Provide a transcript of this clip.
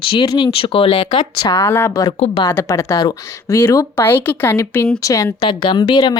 జీర్ణించుకోలేక చాలా వరకు బాధపడతారు. వీరు పైకి కనిపించేంత గంభీరమైన.